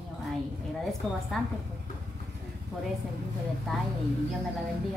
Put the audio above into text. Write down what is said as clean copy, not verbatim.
Ay, agradezco bastante por ese lindo detalle y Dios me la bendiga.